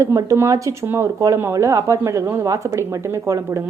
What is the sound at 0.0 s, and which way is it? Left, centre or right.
A woman's voice, right.